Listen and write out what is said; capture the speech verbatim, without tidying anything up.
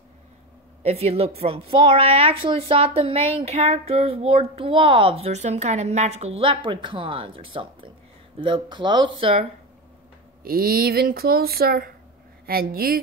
If you look from far, I actually thought the main characters were dwarves or some kind of magical leprechauns or something. Look closer. Even closer. And you